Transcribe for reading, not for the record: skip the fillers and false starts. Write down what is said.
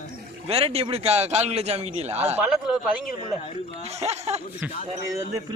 Variety எப்படி calculate அமைக்கிட்டீங்களா? அது பள்ளத்துல பதுங்கிருமுல்ல. இது வந்து.